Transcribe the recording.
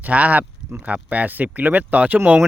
ช้าครับขับ 80 กิโลเมตรต่อชั่วโมง